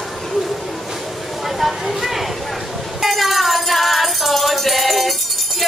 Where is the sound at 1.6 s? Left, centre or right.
Centre.